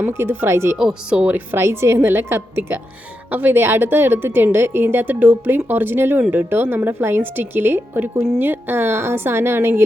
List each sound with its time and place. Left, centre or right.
0.1 s a woman's voice: right
0.8 s speech: centre
1.2 s a woman's voice: right